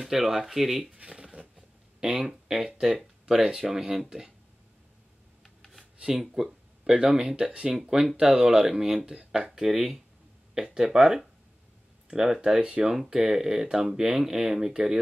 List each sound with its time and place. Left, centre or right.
0.0 s speech: centre
1.0 s a sound: centre
2.0 s speech: centre
5.4 s rub: centre
5.9 s speech: centre
8.2 s speech: right
8.5 s speech: centre
9.6 s speech: centre
12.8 s speech: centre